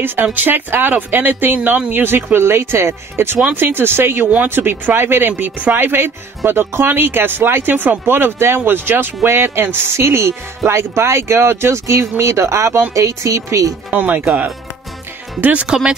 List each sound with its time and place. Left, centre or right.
0.0 s speech: right
13.9 s speech: right; by 16.0 s centre